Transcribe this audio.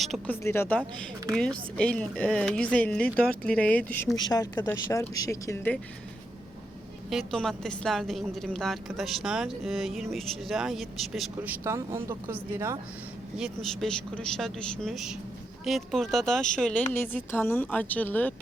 9 liradan 154 liraya düşmüş arkadaşlar bu şekilde. Evet, domatesler de indirimde arkadaşlar. 23 lira 75 kuruştan 19 lira 75 kuruşa düşmüş. Evet, burada da şöyle Lezita'nın acılı